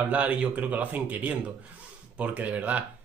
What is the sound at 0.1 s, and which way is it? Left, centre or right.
A man's voice, centre.